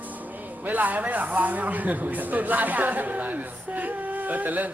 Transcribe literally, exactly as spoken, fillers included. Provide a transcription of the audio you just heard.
ไม่ลายไม่หลังลายไม่เอา สุดลาย ลายไม่เอาเออแต่เรื่อง